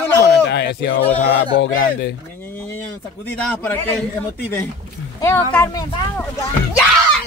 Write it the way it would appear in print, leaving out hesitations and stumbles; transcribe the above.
Bueno, te decía vos, vos grande. Sacudida para que emotive. Carmen, vamos. ¡Ya!